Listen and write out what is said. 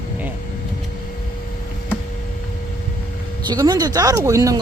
예. 지금 현재 자르고 있는